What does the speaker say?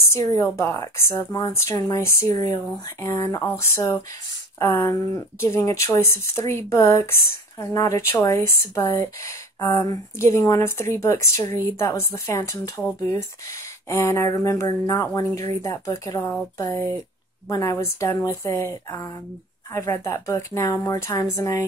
Cereal box of Monster in My Cereal, and also giving a choice of three books, or not a choice, but giving one of three books to read. That was The Phantom Tollbooth, and I remember not wanting to read that book at all, but when I was done with it, I've read that book now more times than I